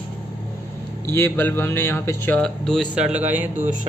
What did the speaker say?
ये बल्ब हमने यहाँ पे दो स्टार लगाए हैं, दो स्टार।